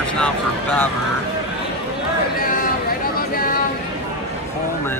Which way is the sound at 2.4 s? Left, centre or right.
Left.